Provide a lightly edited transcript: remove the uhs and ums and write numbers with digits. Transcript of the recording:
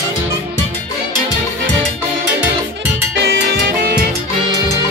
(no speech)